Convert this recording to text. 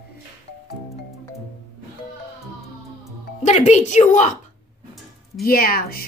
I'm gonna beat you up! Yeah,